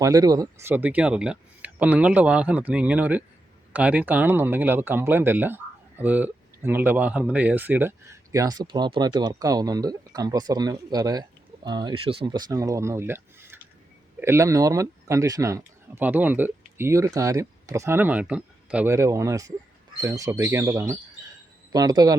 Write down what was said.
പലരും അത് ശ്രദ്ധിക്കാറില്ല. അപ്പം നിങ്ങളുടെ വാഹനത്തിന് ഇങ്ങനെ ഒരു കാര്യം കാണുന്നുണ്ടെങ്കിൽ അത് കംപ്ലൈൻ്റ് അല്ല, അത് നിങ്ങളുടെ വാഹനത്തിൻ്റെ AC-യുടെ ഗ്യാസ് പ്രോപ്പറായിട്ട് വർക്കാവുന്നുണ്ട്, കംപ്രസറിന് വേറെ ഇഷ്യൂസും പ്രശ്നങ്ങളും ഒന്നുമില്ല, എല്ലാം നോർമൽ കണ്ടീഷനാണ്. അപ്പോൾ അതുകൊണ്ട് ഈ ഒരു കാര്യം പ്രധാനമായിട്ടും ടവേര ഓണേഴ്സ് പ്രത്യേകം ശ്രദ്ധിക്കേണ്ടതാണ്. അപ്പോൾ അടുത്ത കാലത്ത്.